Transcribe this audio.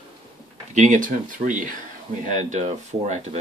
Beginning at term 3, we had 4 active.